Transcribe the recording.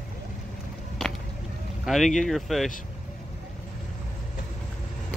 I didn't get your face.